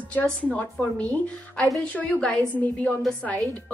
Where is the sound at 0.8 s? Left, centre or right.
Centre.